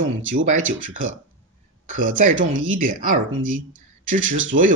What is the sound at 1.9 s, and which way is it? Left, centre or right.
Speech, right.